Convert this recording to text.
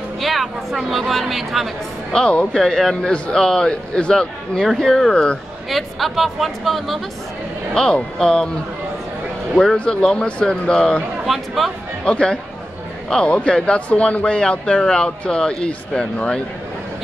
Yeah, we're from Lobo Anime and Comics. Oh, okay. And is that near here or? It's up off Juantabo and Lomas. Oh, where is it? Lomas and Juantabo? Okay. Oh, okay. That's the one way out there out east then, right?